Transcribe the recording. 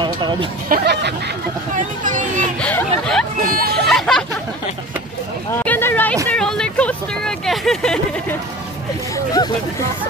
Gonna ride the roller coaster again.